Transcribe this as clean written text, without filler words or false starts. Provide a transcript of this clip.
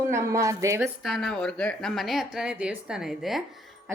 ನಮ್ಮ ದೇವಸ್ಥಾನ ನಮ್ಮ ಮನೆ ಹತ್ರನೇ ದೇವಸ್ಥಾನ ಇದೆ.